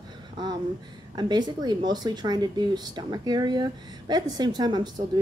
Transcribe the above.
I'm basically mostly trying to do stomach area, but at the same time I'm still doing